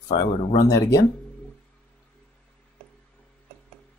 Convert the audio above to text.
If I were to run that again,